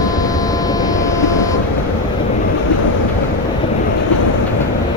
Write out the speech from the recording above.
(no speech)